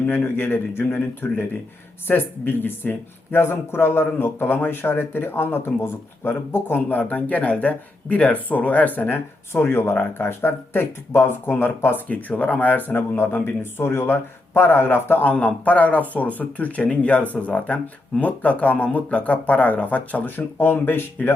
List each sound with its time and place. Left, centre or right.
0.2 s speech: left
7.0 s speech: left
12.0 s speech: left
13.6 s speech: left
15.2 s speech: left